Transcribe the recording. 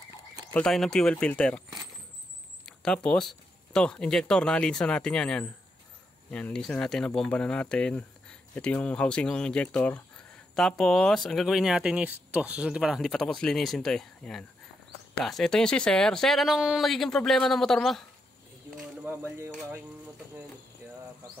Pull tayo ng fuel filter. Tapos, ito, injector, nalinis na natin yan. Yan, linis na natin, na bomba na natin. Ito yung housing ng injector. Tapos, ang gagawin natin is ito, susunod pa lang, hindi pa tapos linisin to eh. Yan. Tapos, ito yung si Sir. Sir, anong nagiging problema ng motor mo? Medyo namamalya yung aking motor ngayon. Kaya.